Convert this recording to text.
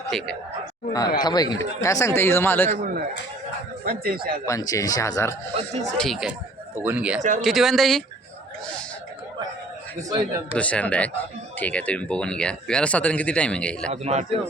ठीक आहे. हां, थांबा एक मिनिट. काय सांगता हिचं मालक? 85,000. ठीक आहे, बघून घ्या. किती वेंदा ही? दुसऱ्यांदा आहे. ठीक आहे, तुम्ही बघून घ्या. व्याला साधारण किती टायमिंग आहे हिला? अजून 8 दिवस.